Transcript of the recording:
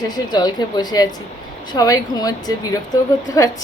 শেষে জল খেয়ে বসে আছি, সবাই ঘুমোচ্ছে, বিরক্তও করতে পারছি।